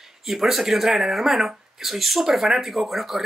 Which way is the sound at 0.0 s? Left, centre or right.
Centre.